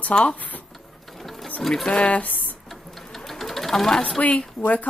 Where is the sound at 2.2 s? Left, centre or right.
Left.